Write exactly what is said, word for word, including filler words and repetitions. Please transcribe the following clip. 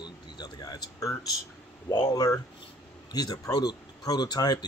These other guys, Ertz, Waller. He's the proto prototype, the